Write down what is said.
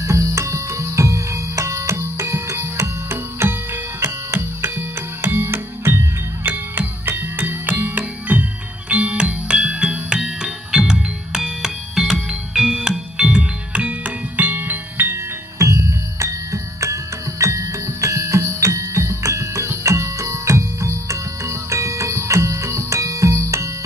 (no speech)